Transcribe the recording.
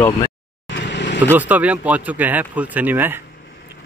Blog में। तो दोस्तों अभी हम पहुंच चुके हैं फुलसैनी में।